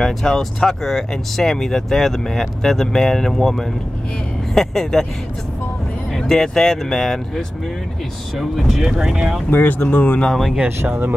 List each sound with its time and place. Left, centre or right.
0.0 s speech: centre
6.1 s speech: centre
8.4 s speech: centre
9.5 s speech: left
10.9 s speech: right